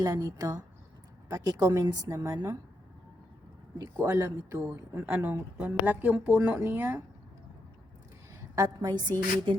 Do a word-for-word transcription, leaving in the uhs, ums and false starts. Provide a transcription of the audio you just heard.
Nito? Paki-comments naman, no? Hindi ko alam ito. Ano, malaki yung puno niya. At may sili din.